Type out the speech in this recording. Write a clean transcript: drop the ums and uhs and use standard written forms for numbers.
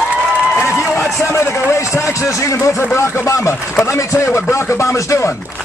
And if you want somebody that can raise taxes, you can vote for Barack Obama. But let me tell you what Barack Obama's doing.